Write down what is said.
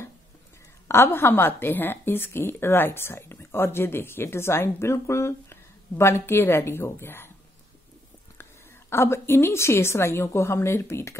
अब हम आते हैं इसकी राइट साइड में और ये देखिए डिजाइन बिल्कुल बन के रेडी हो गया है। अब इन्हीं 6 सिलाइयों को हमने रिपीट।